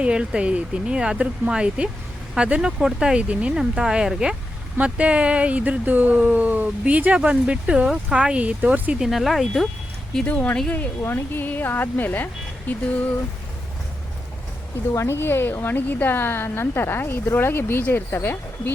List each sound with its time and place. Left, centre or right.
0.0 s speech: centre
4.8 s speech: right
9.0 s speech: centre
10.2 s speech: left
11.0 s a woman's voice: left
14.9 s a woman's voice: left